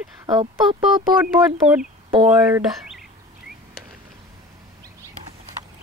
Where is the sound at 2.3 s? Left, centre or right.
Centre.